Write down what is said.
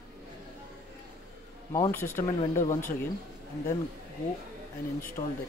Mount system and vendor once again and then go and install the